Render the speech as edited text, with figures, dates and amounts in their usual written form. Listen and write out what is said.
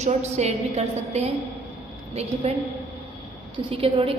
Share भी कर सकते हैं। देखिए फ्रेंड, तो इसी के अकॉर्डिंग।